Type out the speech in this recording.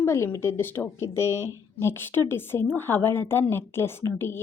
Limited stock ಇದೆ. Next design ಹವಳದ necklace ನೋಡಿ.